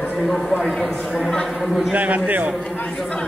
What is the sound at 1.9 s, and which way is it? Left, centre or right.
Speech, right.